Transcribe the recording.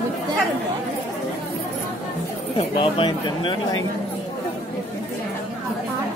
Babayin.